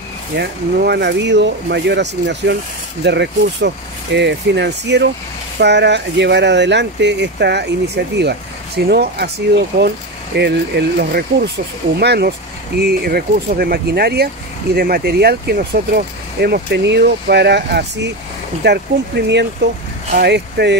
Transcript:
¿Ya? No han habido mayor asignación de recursos financieros para llevar adelante esta iniciativa, sino ha sido con los recursos humanos y recursos de maquinaria y de material que nosotros hemos tenido para así dar cumplimiento a este